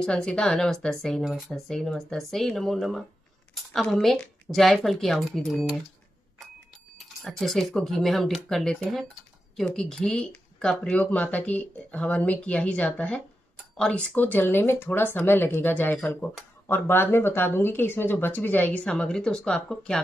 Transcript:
संस्थिता नमस्तस्यै नमस्तस्यै नमस्तस्यै नमो नमः। अब हमें जायफल की आहुति देनी है। अच्छे से इसको घी में हम डिप कर लेते हैं, क्योंकि घी का प्रयोग माता की हवन में किया ही जाता है। और इसको जलने में थोड़ा समय लगेगा जायफल को, और बाद में बता दूंगी कि इसमें जो बच भी जाएगी सामग्री तो उसको आपको क्या।